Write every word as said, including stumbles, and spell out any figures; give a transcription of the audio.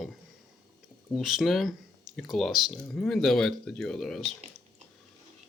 Вкусне і класне. Ну і давайте тоді одразу.